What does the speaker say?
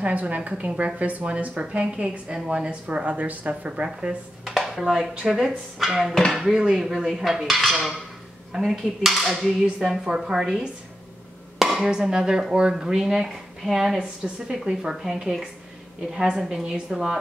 Times when I'm cooking breakfast, one is for pancakes and one is for other stuff for breakfast. They're like trivets and they're really, really heavy. So I'm gonna keep these. I do use them for parties. Here's another Orgreenic pan. It's specifically for pancakes. It hasn't been used a lot.